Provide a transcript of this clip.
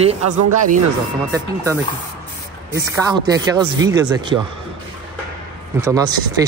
As longarinas, ó, estamos até pintando aqui. Esse carro tem aquelas vigas aqui, ó. Então nós